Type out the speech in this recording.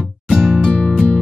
(no speech)